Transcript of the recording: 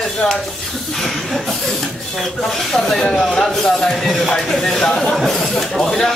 ですが、カップ与えながらラズが与えている怪人ゼルダ。オフジャン。